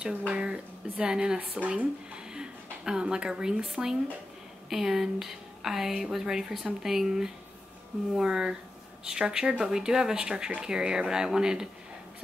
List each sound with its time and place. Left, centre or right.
0.3 s speech: right
1.4 s speech: right
2.1 s a woman's voice: centre